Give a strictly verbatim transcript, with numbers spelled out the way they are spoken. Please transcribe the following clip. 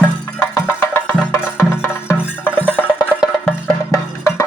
(no speech)